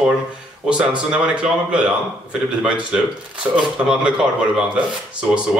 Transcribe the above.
Form. Och sen så när man är klar med blöjan, för det blir man ju till slut, så öppnar man med kardborrebandet, så.